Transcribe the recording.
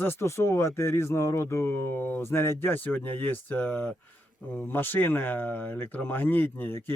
Застосовувати різного роду знаряддя. Сьогодні є машини електромагнітні, які